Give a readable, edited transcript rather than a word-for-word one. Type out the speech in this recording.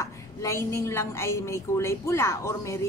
Lining lang ay may kulay pula or may